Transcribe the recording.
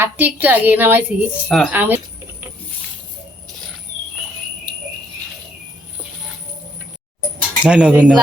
একটু আগে নামাইছি আমি। ধন্যবাদ।